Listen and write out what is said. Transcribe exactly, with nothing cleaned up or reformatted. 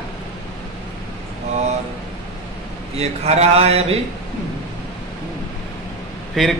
और ये खा रहा है अभी। फिर।